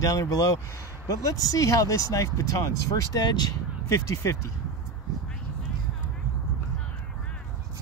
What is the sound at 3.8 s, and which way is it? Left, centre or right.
Speech, left.